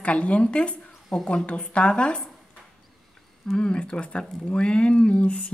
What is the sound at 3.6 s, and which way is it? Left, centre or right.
Speech, centre.